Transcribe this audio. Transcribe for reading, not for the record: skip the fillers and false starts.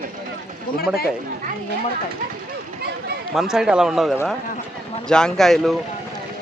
గుమ్మడికాయ. మన సైడ్ అలా ఉండవు కదా జాంకాయలు.